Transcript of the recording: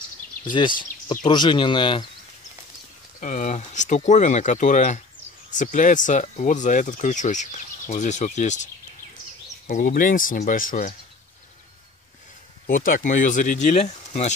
Здесь подпружиненная штуковина, которая цепляется вот за этот крючочек. Вот здесь вот есть углубление небольшое. Вот так мы ее зарядили.